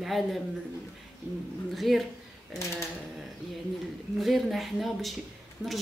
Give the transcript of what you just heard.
العالم من غير يعني من غيرنا حنا باش.